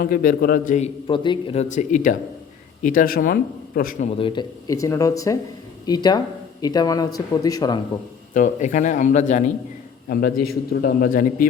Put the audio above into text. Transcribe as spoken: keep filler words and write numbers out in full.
বের করার যেই প্রতীক, এটা হচ্ছে ইটা। ইটার সমান প্রশ্নবোধক। এটা, এই চিহ্নটা হচ্ছে ইটা। ইটা মানে হচ্ছে প্রতিসরাঙ্ক। তো এখানে আমরা জানি, আমরা যে সূত্রটা আমরা জানি, পি।